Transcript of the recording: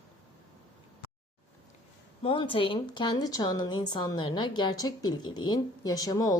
Montaigne kendi çağının insanlarına gerçek bilgeliğin yaşamı.